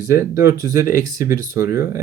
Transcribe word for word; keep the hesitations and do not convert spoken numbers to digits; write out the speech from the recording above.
Bize dört üzeri eksi biri soruyor.